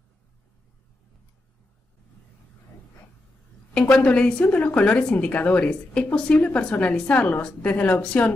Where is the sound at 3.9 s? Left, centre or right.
Left.